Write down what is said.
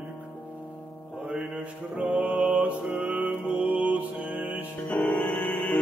Eine Straße muss ich gehen.